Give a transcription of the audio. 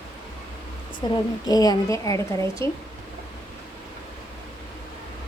सर्व मेथी यामध्ये ॲड करायची.